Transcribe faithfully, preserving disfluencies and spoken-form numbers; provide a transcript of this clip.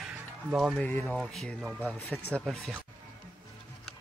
Non mais non, ok, non, bah faites ça, pas le faire.